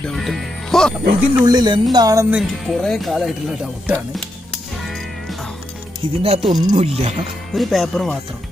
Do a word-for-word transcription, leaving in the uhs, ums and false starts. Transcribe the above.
ഡൗട്ടുണ്ട്. അപ്പൊ ഇതിന്റെ ഉള്ളിൽ എന്താണെന്ന് എനിക്ക് കുറെ കാലമായിട്ടുള്ള ഡൗട്ടാണ്. ഇതിന്റെ അകത്ത് ഒന്നുമില്ല, ഒരു പേപ്പർ മാത്രം.